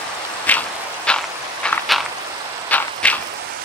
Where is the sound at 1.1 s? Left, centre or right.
Centre.